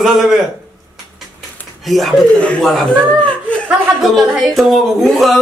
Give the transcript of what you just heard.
Salame. Hay, xabad kale, abu, hal xabad. Hal xabo kale, haye. Tan waa kugu.